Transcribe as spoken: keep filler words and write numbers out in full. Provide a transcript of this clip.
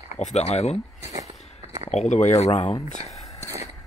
Of the island, all the way around.